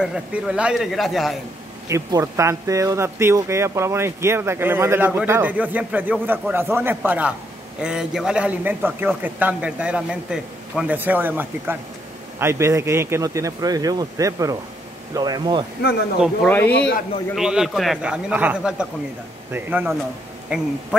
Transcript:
Respiro el aire gracias a él. Importante donativo que llega por la mano izquierda, que le manda el diputado. La gloria de Dios, siempre Dios usa corazones para llevarles alimento a aquellos que están verdaderamente con deseo de masticar. Hay veces que dicen que no tiene provisión usted, pero lo vemos. No, no, no. Compró ahí. No, yo lo voy a hablar con verdad. A mí no me hace falta comida. Sí. No, no, no. En